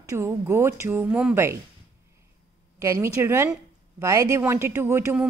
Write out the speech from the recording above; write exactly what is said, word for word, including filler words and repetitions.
To go to Mumbai. Tell me children, why they wanted to go to Mumbai?